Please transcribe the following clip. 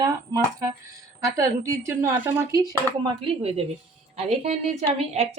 মাখা আটা, রুটির জন্য আটা মাখি সেরকম মাখলেই হয়ে যাবে। আর এখানে নিয়েছি আমি এক